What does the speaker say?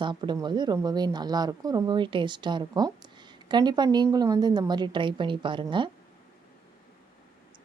சாப்பிடும்போது ரொம்பவே நல்லாயிருக்கும், ரொம்பவே டேஸ்ட்டாக இருக்கும். கண்டிப்பாக நீங்களும் வந்து இந்த மாதிரி ட்ரை பண்ணி பாருங்கள்.